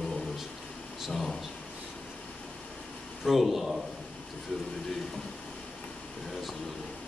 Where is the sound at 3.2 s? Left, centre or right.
Centre.